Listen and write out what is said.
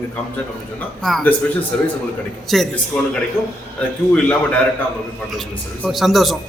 காமிச்சாங்க அப்படின்னு சொன்னா இந்த ஸ்பெஷல் சர்வீஸ் உங்களுக்கு கிடைக்கும். டிஸ்கவுண்ட் கிடைக்கும். கியூ இல்லாம டைரக்டா அவங்க போய் பண்றது சர்வீஸ். சந்தோஷம்.